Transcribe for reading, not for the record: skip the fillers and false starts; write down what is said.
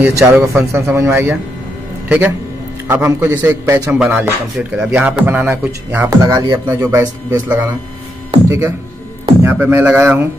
ये चारों का फंक्शन समझ में आ गया, ठीक है। अब हमको जैसे एक पैच हम बना लिए, कंप्लीट करें। अब यहाँ पे बनाना है कुछ, यहाँ पे लगा लिए अपना जो बेस लगाना है, ठीक है। यहाँ पे मैं लगाया हूँ।